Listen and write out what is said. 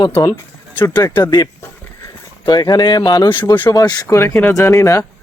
মতন ছোট্ট একটা দ্বীপ। তো এখানে মানুষ বসবাস করে কিনা জানি না।